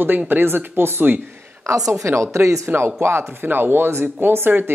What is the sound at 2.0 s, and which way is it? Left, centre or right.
Speech, right.